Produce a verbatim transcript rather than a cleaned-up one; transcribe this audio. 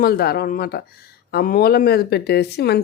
దారం అనమాట. ఆ మూల మీద పెట్టేసి మంచి.